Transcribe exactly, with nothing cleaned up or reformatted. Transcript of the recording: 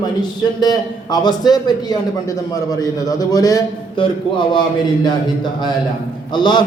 മനുഷ്യന്റെ അവസ്ഥയെ പറ്റിയാണ് പണ്ഡിതന്മാർ പറയുന്നത്. അതുപോലെ തെർക്കു അവാമിരില്ലാഹി തആല, അള്ളാഹു.